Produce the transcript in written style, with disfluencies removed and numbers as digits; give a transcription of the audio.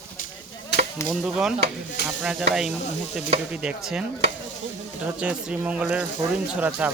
বন্ধুগণ, আপনারা যারা এই মুহূর্তে ভিডিওটি দেখছেন, এটা হচ্ছে শ্রীমঙ্গলের হরিণছড়া চা।